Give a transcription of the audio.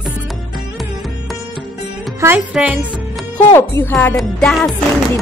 Hi friends, hope you had a dazzling